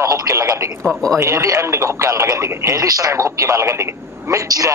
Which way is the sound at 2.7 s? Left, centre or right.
Right.